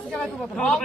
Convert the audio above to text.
Айтылып отыр.